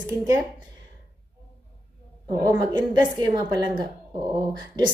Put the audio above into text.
Skincare. Oo, mag-invest kayo, mga palangga. Oo. There's